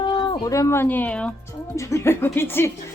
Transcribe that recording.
오랜만이에요. 창문 좀 열고 있지.